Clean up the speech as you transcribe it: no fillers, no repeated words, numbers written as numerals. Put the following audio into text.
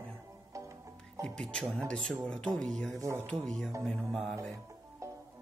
Il piccione adesso è volato via, è volato via, meno male.